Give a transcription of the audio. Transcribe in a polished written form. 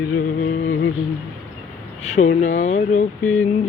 সোনার।